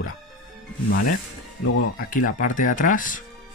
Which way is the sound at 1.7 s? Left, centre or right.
Left.